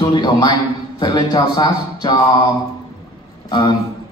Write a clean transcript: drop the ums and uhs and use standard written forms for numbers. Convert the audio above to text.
Chu Thị Hồng Anh sẽ lên trao sash cho.